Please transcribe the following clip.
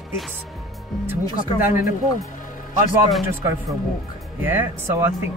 It's to walk up and down in the pool. I'd rather just go for a walk. Yeah. So I think.